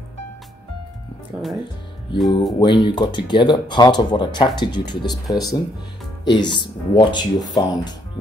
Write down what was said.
All right. When you got together, part of what attracted you to this person is what you found.